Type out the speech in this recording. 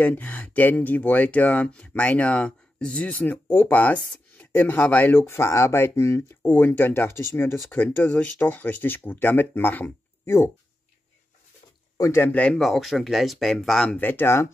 Denn die wollte meine süßen Opas im Hawaii-Look verarbeiten. Und dann dachte ich mir, das könnte sich doch richtig gut damit machen. Jo. Und dann bleiben wir auch schon gleich beim warmen Wetter.